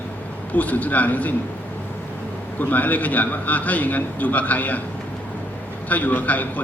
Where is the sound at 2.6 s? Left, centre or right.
Left.